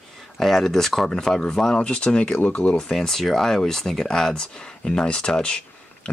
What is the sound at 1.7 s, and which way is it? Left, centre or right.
Speech, left.